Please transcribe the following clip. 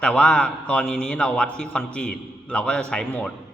แต่ว่ากรณีนี้เราวัดที่คอนกรีตเราก็จะใช้โหมด